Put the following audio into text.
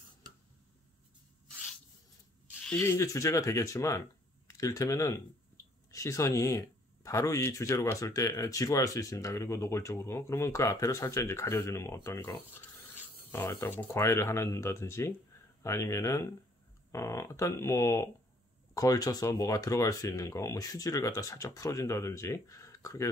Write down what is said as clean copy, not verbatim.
이게 이제 주제가 되겠지만, 이를테면은 시선이 바로 이 주제로 갔을 때 지루할 수 있습니다. 그리고 노골적으로. 그러면 그 앞에를 살짝 이제 가려주는 뭐 어떤 거, 일단 뭐 과일을 하나 넣는다든지, 아니면은 어떤 뭐 걸쳐서 뭐가 들어갈 수 있는 거, 뭐 휴지를 갖다 살짝 풀어준다든지, 그렇게.